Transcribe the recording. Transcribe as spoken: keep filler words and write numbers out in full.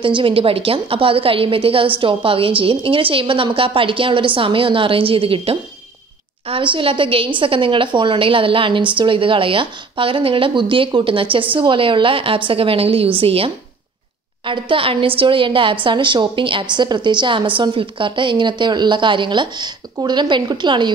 ഇരുപത്തഞ്ച് മിനിറ്റ് പഠിക്കാം. അപ്പോൾ അത് കഴിയുമ്പോഴത്തേക്ക് അത് സ്റ്റോപ്പ് ആവുകയും ചെയ്യും. ഇങ്ങനെ ചെയ്യുമ്പോൾ നമുക്ക് ആ പഠിക്കാനുള്ളൊരു സമയം ഒന്ന് അറേഞ്ച് ചെയ്ത് കിട്ടും. ആവശ്യമില്ലാത്ത ഗെയിംസ് ഒക്കെ നിങ്ങളുടെ ഫോണിലുണ്ടെങ്കിൽ അതെല്ലാം അൺഇൻസ്റ്റാൾ ചെയ്ത് കളയുക. പകരം നിങ്ങളുടെ ബുദ്ധിയെ കൂട്ടുന്ന ചെസ്സ് പോലെയുള്ള ആപ്സൊക്കെ വേണമെങ്കിൽ യൂസ് ചെയ്യാം. അടുത്ത അൺഇൻസ്റ്റാൾ ചെയ്യേണ്ട ആപ്സാണ് ഷോപ്പിംഗ് ആപ്സ്. പ്രത്യേകിച്ച് ആമസോൺ, ഫ്ലിപ്കാർട്ട് ഇങ്ങനത്തെ ഉള്ള കാര്യങ്ങൾ കൂടുതലും പെൺകുട്ടികളാണ്.